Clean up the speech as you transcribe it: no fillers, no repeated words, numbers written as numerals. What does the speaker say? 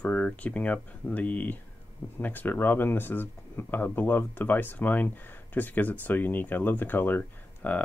For keeping up the Nextbit Robin. This is a beloved device of mine just because it's so unique. I love the color.